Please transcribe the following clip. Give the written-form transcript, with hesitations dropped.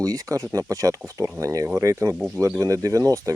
Колись, кажуть, на початку вторгнення його рейтинг був ледве не 90.